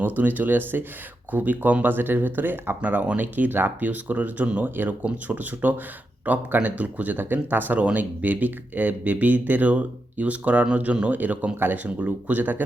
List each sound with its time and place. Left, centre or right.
0.2 s speech: right
2.8 s speech: right
7.8 s speech: right
9.6 s speech: right